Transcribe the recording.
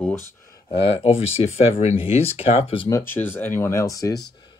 Obviously a feather in his cap as much as anyone else's.